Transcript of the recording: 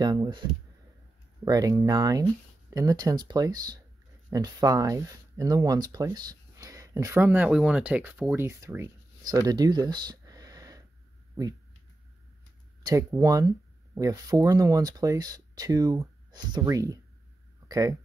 Done with writing 9 in the tens place and 5 in the ones place. And from that we want to take 43. So to do this, we take 1, we have 4 in the ones place, 2, 3. Okay,